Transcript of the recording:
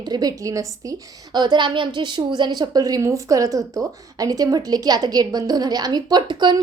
Entry भेटली नसती. तर आम्ही आमचे शूज आणि चप्पल रिमूव्ह करत होतो आणि ते म्हटले की आता गेट बंद होणार आहे. आम्ही पटकन.